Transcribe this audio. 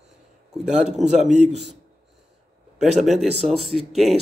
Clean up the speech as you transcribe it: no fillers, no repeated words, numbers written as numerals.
Cuidado com os amigos. Presta bem atenção se quem